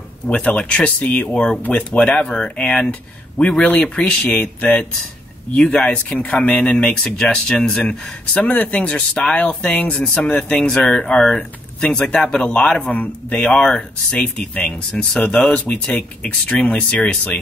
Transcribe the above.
with electricity or with whatever. And we really appreciate that you guys can come in and make suggestions. And some of the things are style things and some of the things are things like that, but a lot of them, they are safety things. And so those we take extremely seriously.